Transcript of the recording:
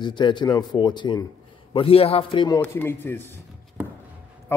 The 13 and 14. But here I have three multimeters.